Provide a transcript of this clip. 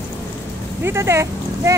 Dito, de. De.